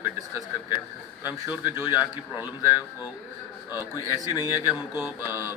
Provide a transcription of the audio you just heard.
पे डिस्कस करके, तो I am sure कि जो यहाँ की प्रॉब्लम्स हैं वो कोई ऐसी नहीं है कि हम उनको।